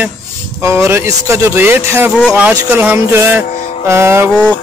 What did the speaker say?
और इसका जो रेट है वो आजकल हम जो है वो।